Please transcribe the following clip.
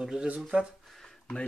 Dobry rezultat.